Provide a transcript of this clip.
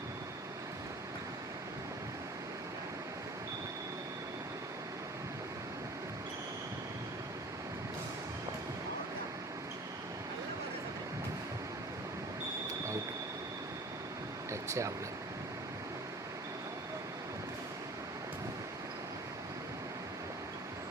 Out. டச்சே ஆகல.